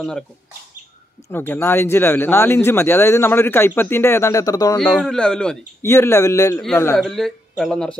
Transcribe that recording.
നിറക്കും. Okay, 4 inch level, 4 inch മതി. അതായത് നമ്മളൊരു കൈപ്പത്തിന്റെ ഏതാണ്ട് എത്രത്തോളം ഉണ്ടാവും? ലെവൽ മതി. ഈ ഒരു ലെവലിൽ വെള്ളം നിറച്ച്.